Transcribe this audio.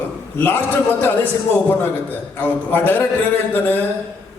Last ಮತ್ತೆ ಅದೇ cinema open ಆಗುತ್ತೆ. ಹೌದು. ಆ ಡೈರೆಕ್ಟರ್ ಏನು ಹೇಳ್ತಾನೆ?